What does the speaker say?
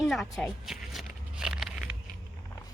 Inaczej.